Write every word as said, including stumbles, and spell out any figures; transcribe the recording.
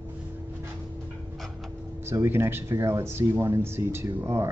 So we can actually figure out what C one and C two are.